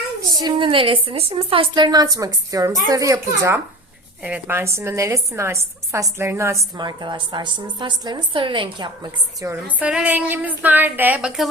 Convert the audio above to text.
Şimdi neresini? Şimdi saçlarını açmak istiyorum. Sarı yapacağım. Evet, ben şimdi neresini açtım? Saçlarını açtım arkadaşlar. Şimdi saçlarını sarı renk yapmak istiyorum. Sarı rengimiz nerede? Bakalım.